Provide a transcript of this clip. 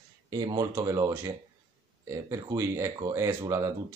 E molto veloce, per cui ecco, esula da tutti.